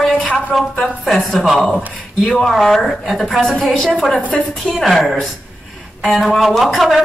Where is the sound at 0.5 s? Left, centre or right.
Centre.